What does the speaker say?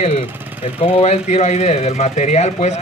El cómo va el tiro ahí del material, pues.